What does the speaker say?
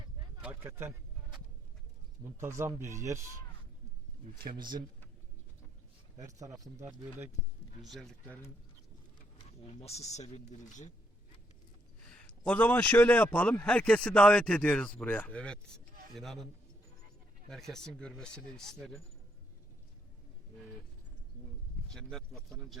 Hakikaten muntazam bir yer. Ülkemizin her tarafında böyle güzelliklerin olması sevindirici. O zaman şöyle yapalım. Herkesi davet ediyoruz buraya. Evet, inanın herkesin görmesini isterim. Bu cennet vatanın.